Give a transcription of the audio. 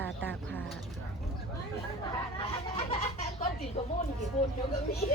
ตากผ้า คนติดข้อมูลกี่คนอยู่ก็มี